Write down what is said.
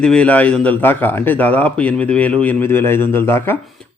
8,500 దాకా, అంటే దాదాపు 8,000, 8,500 దాకా.